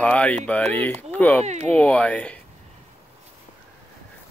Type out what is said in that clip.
Potty, buddy. Good boy.